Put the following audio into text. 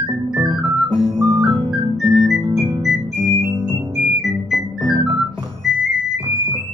(no speech)